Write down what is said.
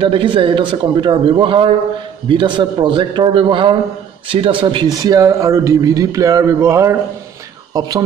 এতিয়া দেখিছে, এইত আছে কম্পিউটাৰৰ ব্যৱহাৰ, বিত আছে প্ৰজেক্টৰ ব্যৱহাৰ, চিত আছে VCR আৰু DVD player ব্যৱহাৰ, অপশ্যন।